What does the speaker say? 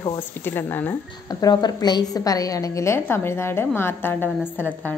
Hospital എന്നാണ്. Proper place പറയുകയാണെങ്കിൽ തമിഴ്നാട് മാർത്താണ്ഡം എന്ന സ്ഥലത്താണ്.